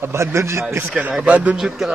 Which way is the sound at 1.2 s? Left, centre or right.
Right.